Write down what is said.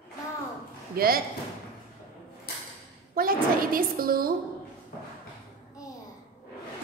Dog. Good. What letter is this, Blue? L.